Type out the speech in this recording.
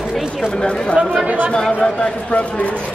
Thank you. Coming down the line with that big smile right back in front, please.